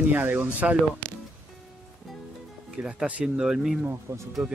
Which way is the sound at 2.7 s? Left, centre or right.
Centre.